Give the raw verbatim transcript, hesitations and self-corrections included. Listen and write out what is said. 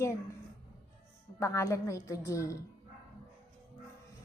Yan. Ang pangalan mo ito, J.